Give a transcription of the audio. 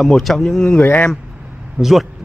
Một trong những người em ruột.